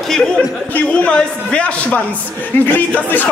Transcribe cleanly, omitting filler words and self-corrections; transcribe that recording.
Kiruma ist Wehrschwanz. Ein Glied, das sich